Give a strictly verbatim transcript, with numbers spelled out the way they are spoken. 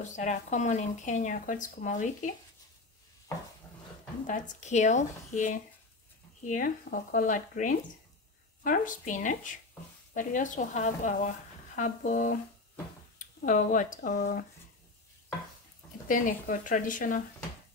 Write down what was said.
That are common in Kenya called sukuma wiki. That's kale here, here or collard greens or spinach. But we also have our herbal or what or ethnic or traditional.